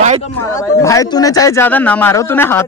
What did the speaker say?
भाई तूने चाहे ज्यादा ना मारो, तूने हाथ।